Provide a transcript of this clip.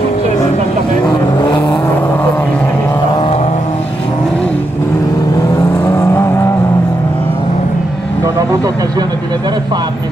Succede esattamente pochissimi istanti. Non ho avuto occasione di vedere Farni.